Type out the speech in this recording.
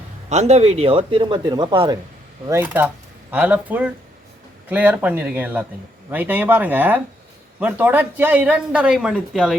அந்த வீடியோவை திரும்ப திரும்ப பாருங்கள். ரைட்டா? அதில் ஃபுல் கிளியர் பண்ணியிருக்கேன் எல்லாத்தையும். ரைட்டா? இங்க பாருங்கள், இவர் தொடர்ச்சியாக 2.5 மணித்தியால.